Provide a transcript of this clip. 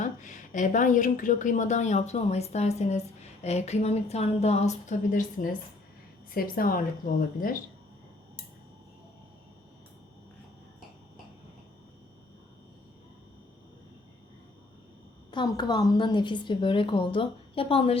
Ben yarım kilo kıymadan yaptım ama isterseniz kıyma miktarını daha az tutabilirsiniz. Sebze ağırlıklı olabilir. Tam kıvamında nefis bir börek oldu. Yapanları